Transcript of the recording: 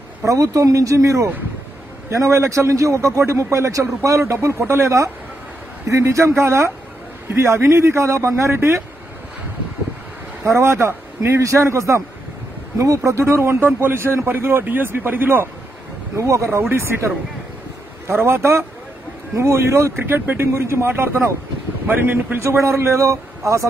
ప్రభుత్వం నుంచి మీరు 80 లక్షల నుంచి 1,30,00,000 రూపాయలు డబ్బులు కొట్టలేదా? ఇది నిజం కాదా? ఇది అవినీతి కాదా బంగారెడ్డి? తర్వాత నీ విషయానికి వద్దాం. నువ్వు ప్రొద్దుటూరు 1 town police station పరిధిలో, డిఎస్పీ పరిధిలో నువ్వు ఒక రౌడీ సీటరు. తర్వాత నువ్వు ఈరోజు క్రికెట్ బెట్టింగ్ గురించి మాట్లాడుతున్నావు. మరి నిన్ను పిలిచిపోయినారో లేదో ఆ.